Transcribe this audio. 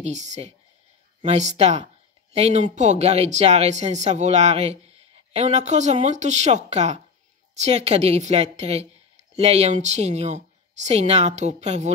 Disse: Maestà, lei non può gareggiare senza volare. È una cosa molto sciocca. Cerca di riflettere. Lei è un cigno. Sei nato per volare.